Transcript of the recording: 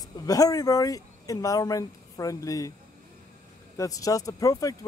Very, very environment friendly. That's just a perfect